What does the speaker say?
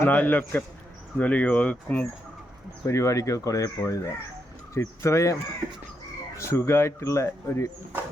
നാലിലൊക്കെ ഇതുപോലെ യോഗക്കും പരിപാടിക്കൊക്കെ കുറേ പോയതാണ്. പക്ഷെ ഇത്രയും സുഖമായിട്ടുള്ള ഒരു.